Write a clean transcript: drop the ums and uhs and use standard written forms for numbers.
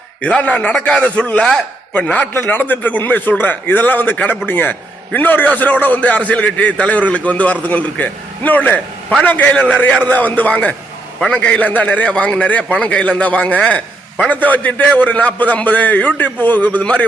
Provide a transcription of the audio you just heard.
இதெல்லாம் நான் நடக்காத சொல்ல, இப்ப நாட்டில் நடந்துட்டு இருக்க உண்மை சொல்றேன். இதெல்லாம் வந்து கடைப்பிடிங்க. இன்னொரு யோசனை கூட வந்து அரசியல் கட்சி தலைவர்களுக்கு வந்து வரதுங்கள் இருக்கு. இன்னொன்னு, பணம் கையில நிறைய இருந்தா வந்து வாங்க. பணம் கையில இருந்தா நிறைய வாங்க, நிறைய பணம் கையில இருந்தா வாங்க. பணத்தை வச்சுட்டு ஒரு 40-50 யூடியூப் இது மாதிரி.